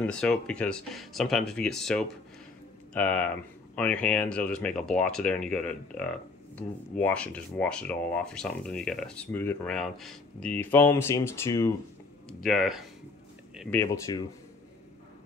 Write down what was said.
The soap, because sometimes if you get soap on your hands, it'll just make a blotch there, and you go to wash it, just wash it all off or something, then you gotta smooth it around. The foam seems to be able to